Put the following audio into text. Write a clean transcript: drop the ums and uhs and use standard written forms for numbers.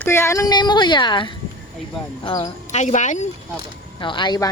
Kuya, anong name mo, kuya? Ivan. Oh, Ivan? Apo. Oh, Ivan.